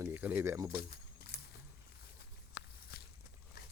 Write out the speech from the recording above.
นี่ก็เลยแวะมาเบิ่ง